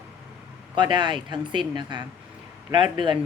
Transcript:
ก็ได้ทั้งสิ้นนะคะ และเดือน